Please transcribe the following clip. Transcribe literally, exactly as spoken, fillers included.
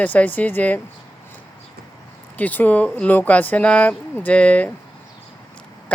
চাইছি যে কিছু লোক আছে না যে।